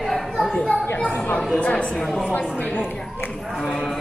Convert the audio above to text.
Okay. Yes. Spicy.